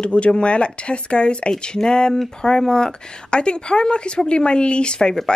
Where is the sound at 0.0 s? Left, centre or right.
Left.